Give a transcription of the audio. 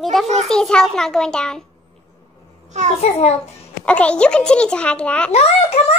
We definitely see his health not going down. He says help. Okay, you continue to hack that. No, come on.